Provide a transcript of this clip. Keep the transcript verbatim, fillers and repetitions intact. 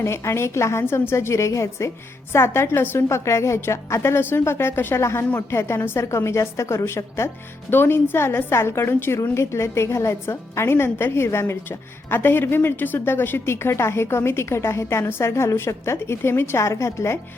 आणि एक लहान चमचा जिरे घ्यायचे, सात आठ लसूण पाकळ्या घ्यायच्या. आता लसूण पाकळ्या कशा लहान मोठ्या आहेत त्यानुसार कमी जास्त करू शकतात. दोन इंच आलं साल काढून चिरून घेतले ते घालायचं आणि नंतर हिरव्या मिरच्या. आता हिरवी मिरचीसुद्धा कशी तिखट आहे, कमी तिखट आहे त्यानुसार घालू शकतात. इथे मी चार घातल्या आहे.